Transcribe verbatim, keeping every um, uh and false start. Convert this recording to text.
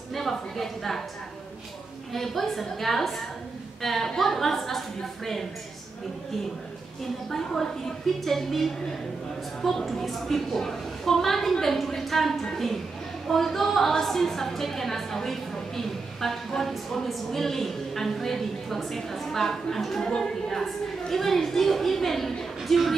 Never forget that. Uh, boys and girls, uh, God wants us to be friends with Him. In the Bible, He repeatedly spoke to His people, commanding them to return to Him. Although our sins have taken us away from Him, but God is always willing and ready to accept us back and to walk with us. Even in, even during